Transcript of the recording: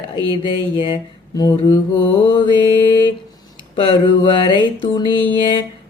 இதய முருகோவே. பருவரை துணிய.